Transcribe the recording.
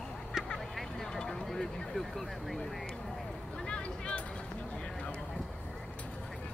Whatever you feel comfortable with.